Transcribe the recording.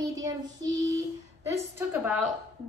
Medium heat. This took about